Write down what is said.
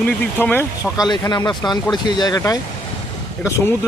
তীর্থমে সকালে এখানে আমরা স্নান করেছি এই জায়গাটায়। এটা সমুদ্র।